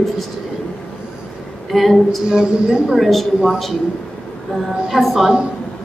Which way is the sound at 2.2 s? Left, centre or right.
Right.